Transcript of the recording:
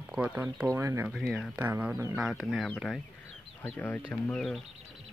គាត់តន់ពងឯអ្នកគ្នាតែឥឡូវនឹងដើរទៅណាបដ ாய் ហើយចាំមើល។